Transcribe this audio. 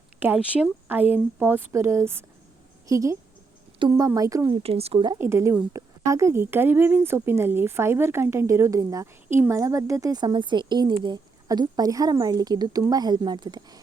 Calcium, iron, phosphorus ಹೀಗೆ ತುಂಬ micronutrients ಕೂಡ ಇದರಲ್ಲಿ ಉಂಟು. ಹಾಗಾಗಿ ಕರಿಬೇವಿನ ಸೊಪ್ಪಿನಲ್ಲಿ ಫೈಬರ್ ಕಂಟೆಂಟ್ ಇರೋದ್ರಿಂದ ಈ ಮಲಬದ್ಧತೆ ಸಮಸ್ಯೆ ಏನಿದೆ ಅದು ಪರಿಹಾರ ಮಾಡಲಿಕ್ಕೆ ಇದು ತುಂಬ ಹೆಲ್ಪ್ ಮಾಡ್ತದೆ.